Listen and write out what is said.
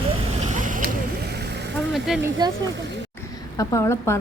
അപ്പം മറ്റേ നിജാസ്. അപ്പോൾ അവളെ.